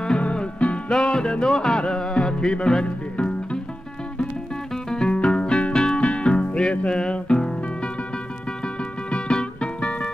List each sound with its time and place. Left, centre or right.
0.0 s music: centre
4.9 s music: centre
5.9 s music: left
9.1 s music: centre